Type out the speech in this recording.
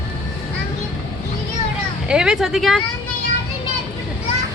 Ben gidiyorum. Evet, hadi gel. Anne, yardım et.